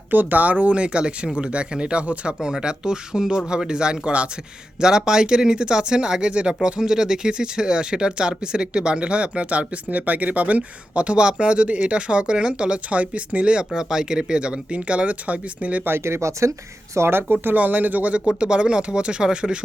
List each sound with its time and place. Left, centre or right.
0.1 s speech: right
0.7 s speech: right
2.4 s speech: right
4.0 s speech: right
4.8 s speech: right
12.9 s speech: right
13.4 s speech: right
13.7 s speech: right
17.3 s speech: right
18.1 s speech: right